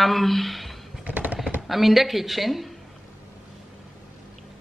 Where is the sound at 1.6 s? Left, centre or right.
Centre.